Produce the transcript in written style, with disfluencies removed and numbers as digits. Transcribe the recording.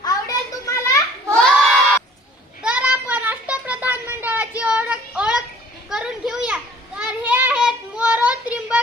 आवडेल तुम्हाला? हो. तर आपण अष्टप्रधान मंडळाची ओळख करून घेऊया. तर हे आहेत मोरो त्रिंबक.